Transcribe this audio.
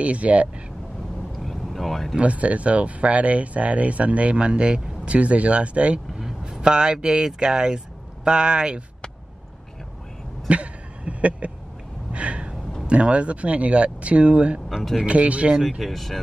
Days yet. No idea. What's it? So Friday, Saturday, Sunday, Monday, Tuesday's your last day? Mm-hmm. 5 days, guys. 5. Can't wait. Now, what is the plan? You got 2 I'm taking 2 weeks vacation.